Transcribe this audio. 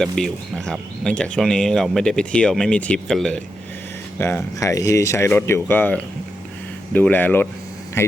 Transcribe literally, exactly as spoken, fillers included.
W นะครับ เนื่องจากช่วงนี้เราไม่ได้ไปเที่ยวไม่มีทริปกันเลย ใครที่ใช้รถอยู่ก็ ดูแลรถให้